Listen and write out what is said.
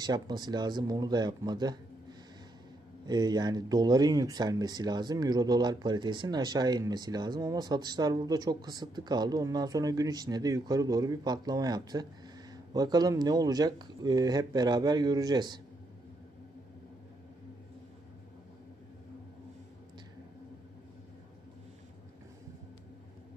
Yapması lazım. Onu da yapmadı. Yani doların yükselmesi lazım. Euro dolar paritesinin aşağıya inmesi lazım. Ama satışlar burada çok kısıtlı kaldı. Ondan sonra gün içinde de yukarı doğru bir patlama yaptı. Bakalım ne olacak? Hep beraber göreceğiz.